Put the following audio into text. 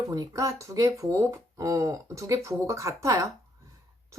보니까 두 개 부호가 같아요.